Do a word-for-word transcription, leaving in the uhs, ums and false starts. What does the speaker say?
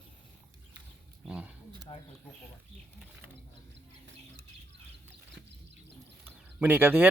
อืม มื้อนี้ก็สิเฮ็ด